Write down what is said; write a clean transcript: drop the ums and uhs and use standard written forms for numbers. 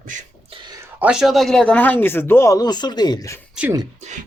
Aşağıdakilerden hangisi doğal unsur değildir? Şimdi